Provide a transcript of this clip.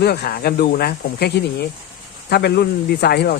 เลือกหากันดูนะ ผมแค่คิดอย่างนี้ ถ้าเป็นรุ่นดีไซน์ที่เรา